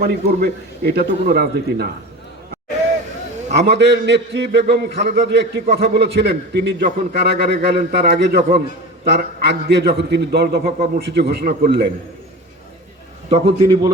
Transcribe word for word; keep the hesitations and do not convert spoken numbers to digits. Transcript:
করবে, এটা তো কোনো রাজনীতি না। আমাদের নেত্রী বেগম খালেদা জিয়া একটি কথা বলেছিলেন, তিনি যখন কারাগারে গেলেন, তার আগে যখন তার আগ দিয়ে যখন তিনি দশ দফা কর্মসূচি ঘোষণা করলেন, তখন তিনি বলে।